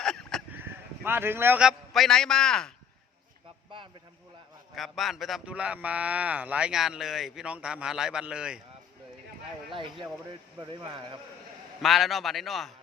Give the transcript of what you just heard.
มาถึงแล้วครับ ไปไหนมา กลับบ้านไปทำธุระมา กลับบ้านไปทำธุระมาหลายงานเลย พี่น้องถามหาหลายวันเลย ครับเลยไล่เที่ยวก็ไม่ได้มาครับ มาแล้วเนาะบัดนี้เนาะ